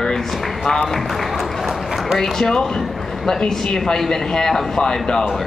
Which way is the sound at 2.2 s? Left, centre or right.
Centre.